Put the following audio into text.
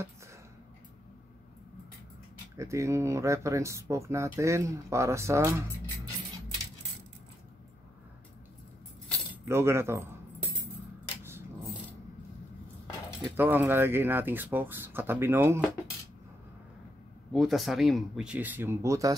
Ito yung reference spoke natin para sa logo na to. So, ito ang lalagay nating spokes katabi ng butas sa rim, which is yung butas.